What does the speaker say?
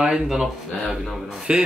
Dann noch Ja, genau. Film.